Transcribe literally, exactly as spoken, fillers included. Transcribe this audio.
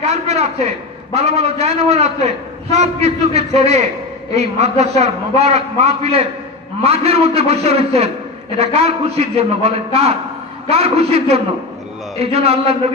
Carpet আছে, ভালো ভালো জায়নামাজ আছে, সব কিছুকে ছেড়ে এই মাদ্রাসার মোবারক মাহফিলের মাঠের মধ্যে বসে রয়েছেন। এটা কার খুশির জন্য বলেন? কার কার খুশির জন্য? এই জন্য আল্লাহ নবী।